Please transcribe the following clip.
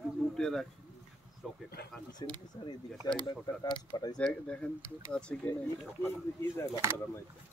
নোটে রাখেন। Recently sir, এদিকে আমরা একটা কাজ পাঠাইছি। দেখেন তো আছে কি না। এই জায়গা।